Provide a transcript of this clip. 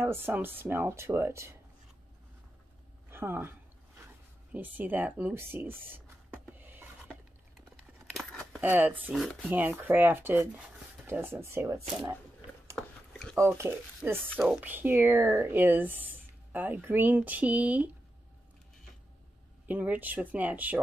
Have some smell to it. Huh. You see that? Lucy's. Let's see. Handcrafted. Doesn't say what's in it. Okay, this soap here is green tea enriched with natural.